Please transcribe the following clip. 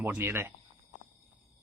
บนนี้เลย